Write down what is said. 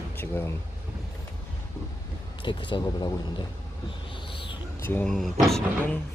지금 데크 작업을 하고 있는데, 지금 보시면은.